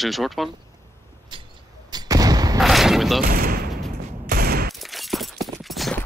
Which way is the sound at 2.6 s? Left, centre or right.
Centre.